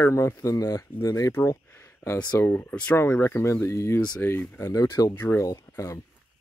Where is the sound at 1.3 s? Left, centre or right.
Left.